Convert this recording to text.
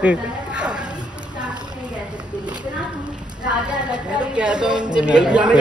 मैं तो कहता हूँ इनसे भी।